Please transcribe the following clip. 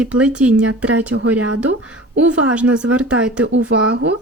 Плетіння третього ряду уважно звертайте увагу.